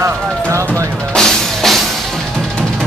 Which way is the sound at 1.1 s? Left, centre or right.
Centre.